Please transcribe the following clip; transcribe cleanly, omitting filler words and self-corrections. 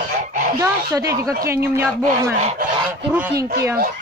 Да, смотрите, какие они у меня отборные. Крупненькие.